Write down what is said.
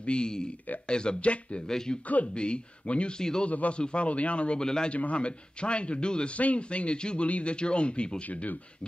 Be as objective as you could be when you see those of us who follow the Honorable Elijah Muhammad trying to do the same thing that you believe that your own people should do.